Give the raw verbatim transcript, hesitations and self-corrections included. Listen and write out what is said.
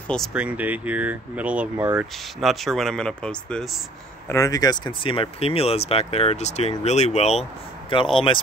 Full spring day here, middle of March. Not sure when I'm gonna post this. I don't know if you guys can see my primulas back there are just doing really well. Got all my